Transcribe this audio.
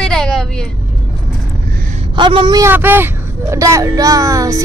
ही रहेगा अभी ये। और मम्मी यहाँ पे।